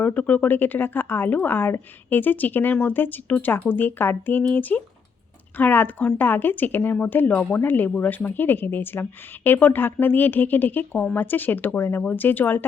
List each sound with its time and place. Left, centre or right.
0.0 s speech: centre